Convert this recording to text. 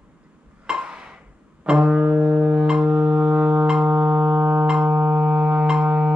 (no speech)